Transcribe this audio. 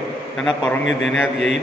त्यांना परवानगी देण्यात येईल.